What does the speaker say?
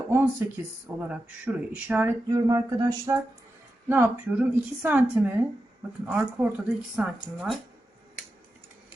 18 olarak şurayı işaretliyorum arkadaşlar. Ne yapıyorum? 2 santimi, bakın arka ortada 2 santim var.